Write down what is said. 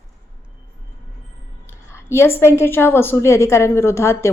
Yes बँकेच्या वसुली अधिकाऱ्यांविरोधात.